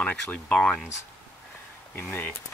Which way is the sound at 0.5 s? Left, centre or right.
Centre.